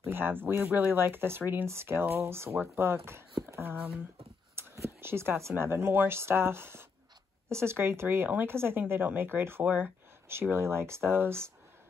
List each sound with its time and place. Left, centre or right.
0.0 s speech: right